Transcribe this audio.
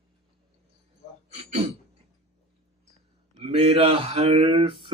मेरा हर्फ।